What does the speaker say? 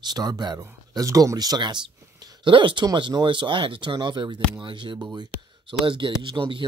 Start battle. Let's go, mother suckers. So there's too much noise, so I had to turn off everything like shit, boy. So let's get it. You're just gonna be hearing.